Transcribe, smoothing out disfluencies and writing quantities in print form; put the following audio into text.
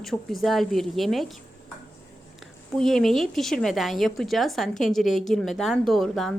Çok güzel bir yemek. Bu yemeği pişirmeden yapacağız. Hani tencereye girmeden doğrudan.